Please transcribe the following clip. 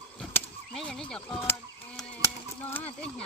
Mấy giờ nó cho con nó tới nhà.